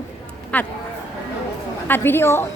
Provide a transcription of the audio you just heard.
อัดวิดีโอ